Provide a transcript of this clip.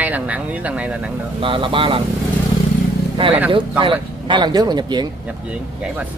Hai lần nặng với lần này là nặng nữa. Là ba lần. Hai lần trước, hai lần trước là nhập viện. Nhập viện gãy ba.